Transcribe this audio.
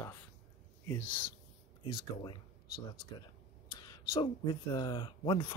Stuff is going, so that's good. So with one